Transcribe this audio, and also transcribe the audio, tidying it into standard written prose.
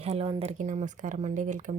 Hello అందరికీ నమస్కారం అండి. Welcome.